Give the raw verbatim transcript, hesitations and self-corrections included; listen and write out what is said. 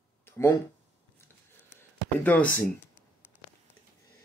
Tá bom? Então assim,